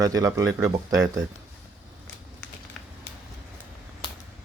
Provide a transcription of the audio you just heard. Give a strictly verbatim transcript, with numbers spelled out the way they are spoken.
आपल्याला इकडे बघता येत आहेत.